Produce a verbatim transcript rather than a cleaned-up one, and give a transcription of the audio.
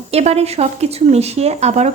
এবারে সব কিছু মিশিয়ে আবারও।